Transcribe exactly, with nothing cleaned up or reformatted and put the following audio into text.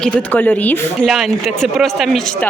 Скільки тут кольорів. Гляньте, це просто мечта.